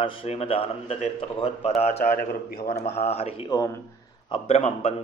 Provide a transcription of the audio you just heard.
ಶ್ರೀಮದಾನಂದತೀರ್ಥಭಗವತ್ಪದಾಚಾರ್ಯಗುರುಭ್ಯೋ ನಮಃ. ಹರಿ ಓಂ. ಅಭ್ರಮಂಬಂ.